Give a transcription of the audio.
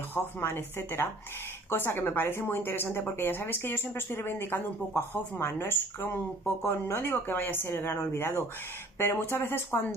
Hoffmann, etcétera. Cosa que me parece muy interesante porque ya sabéis que yo siempre estoy reivindicando un poco a Hoffmann, no es como un poco, no digo que vaya a ser el gran olvidado, pero muchas veces cuando